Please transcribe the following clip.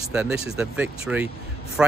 Then this is the Victory.